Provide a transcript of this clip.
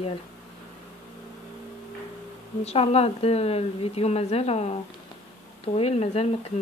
ديالها. ان شاء الله هذا الفيديو مازال طويل، مازال ما.